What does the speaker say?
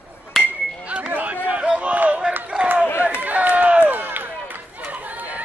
Come on, let it go, let it go!